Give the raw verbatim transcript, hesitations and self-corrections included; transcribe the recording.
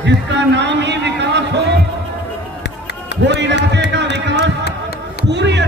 जिसका नाम ही विकास हो, वो इलाके का विकास पूरी।